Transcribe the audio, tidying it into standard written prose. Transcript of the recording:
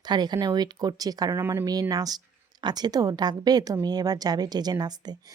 তার এখানে ওয়েট করছি, কারণ আমার মেয়ের নাচ আছে তো, ডাকবে তো মেয়ে এবার যাবে স্টেজে নাচতে।